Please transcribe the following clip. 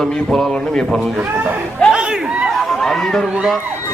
మీ పొలాలన్నీ మీ పనులు చేసుకుంటారు. అందరూ కూడా.